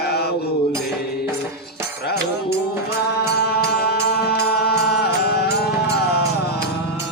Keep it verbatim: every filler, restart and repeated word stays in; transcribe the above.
ప్రభువా.